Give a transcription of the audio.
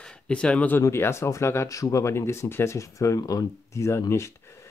Ist ja immer so, nur die erste Auflage hat Schuber bei den Disney Classics Filmen und dieser nicht.